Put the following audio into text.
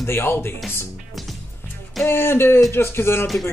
The Aldi's. And just because I don't think we